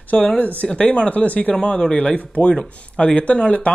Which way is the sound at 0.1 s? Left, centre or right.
Left.